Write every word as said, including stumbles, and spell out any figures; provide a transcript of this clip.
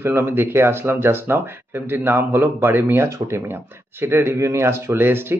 Film আমি দেখে আসলাম just now. ফিল্মটির নাম হলো বাড়ে মিয়া ছোটে মিয়া। সেটার রিভিউ নিয়ে আজ চলে এসেছি।